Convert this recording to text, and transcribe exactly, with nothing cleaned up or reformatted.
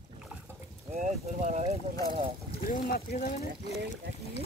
মাছ থেকে যাবে না।